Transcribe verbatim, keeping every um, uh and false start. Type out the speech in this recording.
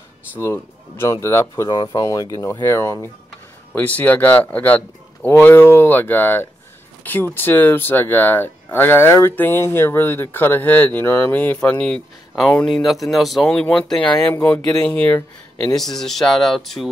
It's a little junk that I put on if I don't want to get no hair on me. Well, you see, I got I got oil, I got Q-tips, I got I got everything in here really to cut ahead. You know what I mean? If I need, I don't need nothing else. The only one thing I am gonna get in here, and this is a shout out to.